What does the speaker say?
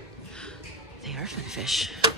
They are fun fish.